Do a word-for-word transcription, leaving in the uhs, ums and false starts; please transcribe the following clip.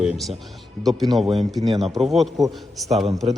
Допіновуємо піни на проводку, ставимо.